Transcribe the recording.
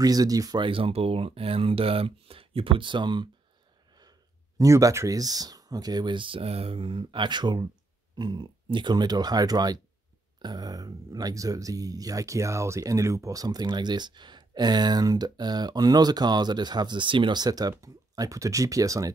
Grease the diff, for example, and you put some new batteries, okay, with actual nickel metal hydride, like the IKEA or the Eneloop or something like this. And on another car that have the similar setup, I put a GPS on it.